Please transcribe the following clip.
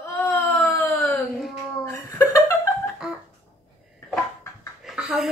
Ong. How